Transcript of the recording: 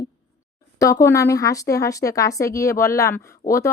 তখন আমি হাসতে হাসতে কাছে গিয়ে বললাম, ও তো।